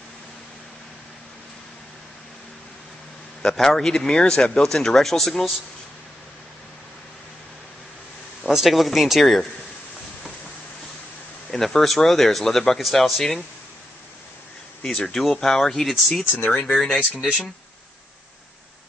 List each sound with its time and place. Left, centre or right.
3.4 s speech: centre
8.5 s speech: centre
11.5 s speech: centre
14.8 s speech: centre
16.4 s speech: left
16.7 s speech: centre